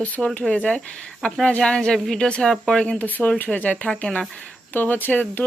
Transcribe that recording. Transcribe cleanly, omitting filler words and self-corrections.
Sold হয়ে যায়। আপনারা জানেন যে ভিডিও ছাড়ার পরে কিন্তু সোল্ড হয়ে যায়, থাকে না। তো হচ্ছে।